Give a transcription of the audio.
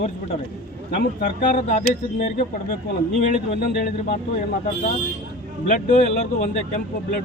ತೋರಿಸ್ಬಿಟ್ಟಾರೆ. ನಮಗೆ ಸರ್ಕಾರದ ಆದೇಶದ ಮೇರೆಗೆ ಕೊಡಬೇಕು ಅನ್ನೋದು. ನೀವು ಹೇಳಿದ್ರಿ, ಒಂದೊಂದು ಹೇಳಿದ್ರಿ ಮಾತು. ಏನು ಮಾತಾಡ್ತಾ, ಬ್ಲಡ್ ಎಲ್ಲರದು ಒಂದೇ ಕೆಂಪು ಬ್ಲಡ್.